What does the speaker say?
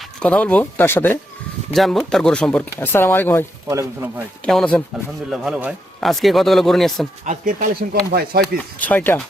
কথা বলবো তার সাথে, জানবো তার গরু সম্পর্কে। আসসালামু আলাইকুম ভাই। ওয়ালাইকুম সালাম ভাই। কেমন আছেন? আলহামদুলিল্লাহ ভালো ভাই। আজকে কতগুলো গরু নিয়ে আসছেন? আজকের কালেকশন কম ভাই, 6 পিস। 6টা।